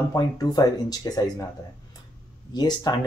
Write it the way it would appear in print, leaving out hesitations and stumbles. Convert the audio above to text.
1.25 inch के size में आता है। ये स्टैंडर्ड।